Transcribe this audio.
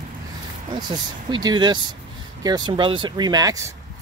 We do this, Garrison Brothers at RE/MAX.